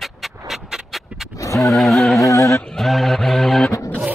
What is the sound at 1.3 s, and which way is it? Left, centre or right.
Vehicle, left.